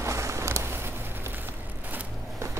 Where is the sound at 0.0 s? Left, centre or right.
Right.